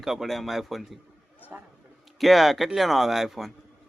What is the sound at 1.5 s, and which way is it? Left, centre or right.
Speech, right.